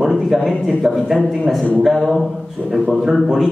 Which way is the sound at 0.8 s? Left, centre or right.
Centre.